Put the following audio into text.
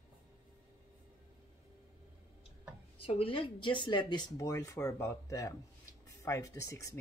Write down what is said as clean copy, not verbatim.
So we'll just let this boil for about 5 to 6 minutes.